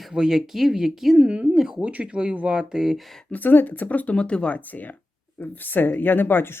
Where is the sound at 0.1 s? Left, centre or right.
Centre.